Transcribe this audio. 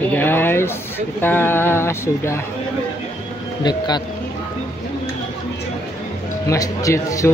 Guys, kita sudah dekat Masjid.